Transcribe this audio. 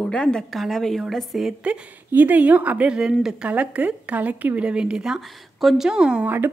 கூட அந்த கலவையோடு சேர்த்து இதையும் அப்படியே 2 கலக்கு கலக்கி விட வேண்டியதான். கொஞ்சம் அடுப்பு.